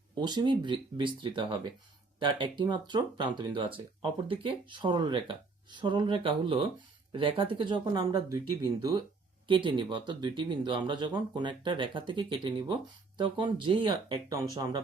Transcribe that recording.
অসীমই বিস্তৃত হবে, তার একটি মাত্র প্রান্তবিন্দু আছে। অপরদিকে সরল রেখা, সরল রেখা হলো রেখা থেকে যখন আমরা দুইটি বিন্দু কেটে নিব, অর্থাৎ দুইটি বিন্দু আমরা যখন কোন একটা রেখা থেকে কেটে নিব, তখন যেই একটা অংশ আমরা